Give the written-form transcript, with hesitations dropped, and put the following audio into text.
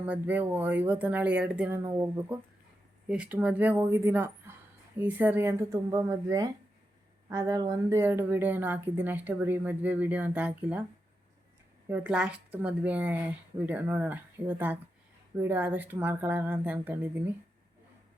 ಮದುವೆ ಇವತ್ತು ನಾಳೆ 2 ದಿನವೂ ಹೋಗ್ಬೇಕು. ಎಷ್ಟು ಮದುವೆಗೆ ಹೋಗಿದ್ದೀನೋ ಈ ಸರಿ ಅಂತೂ ತುಂಬ ಮದುವೆ. ಅದ್ರಲ್ಲಿ ಒಂದು ಎರಡು ವೀಡಿಯೋ ಏನೋ ಹಾಕಿದ್ದೀನಿ ಅಷ್ಟೇ, ಬರೀ ಮದುವೆ ವೀಡಿಯೋ ಅಂತ ಹಾಕಿಲ್ಲ. ಇವತ್ತು ಲಾಸ್ಟ್ ಮದುವೆ ವೀಡಿಯೋ ನೋಡೋಣ. ಇವತ್ತು ಹಾಕಿ ವೀಡಿಯೋ ಆದಷ್ಟು ಮಾಡ್ಕೊಳ್ಳೋಣ ಅಂತ ಅಂದ್ಕೊಂಡಿದ್ದೀನಿ.